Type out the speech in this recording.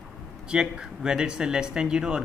Check whether it's a less than 0 or